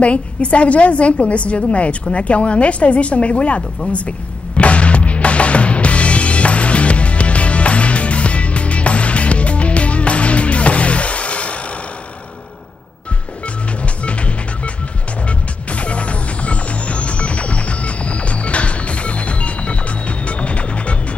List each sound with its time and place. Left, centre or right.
0.0 s a woman's voice: left
4.6 s music: left
13.8 s music: left